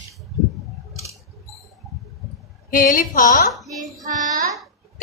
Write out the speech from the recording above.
हे अलिफ हा। हे हा।